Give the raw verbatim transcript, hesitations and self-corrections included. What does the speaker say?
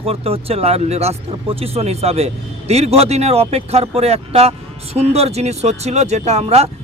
করতে হচ্ছে লা- রাস্তার পজিশন হিসাবে। দীর্ঘদিনের অপেক্ষার পরে একটা সুন্দর জিনিস হচ্ছিল, যেটা আমরা।